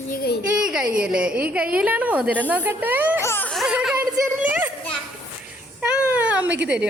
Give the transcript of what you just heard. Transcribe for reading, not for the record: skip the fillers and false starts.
ഈ കയ്യില്, ഈ കയ്യിലാണ് മോതിരം. നോക്കട്ടെ, കാണിച്ചു തരില്ലേ? ആ, അമ്മയ്ക്ക് തരുമോ?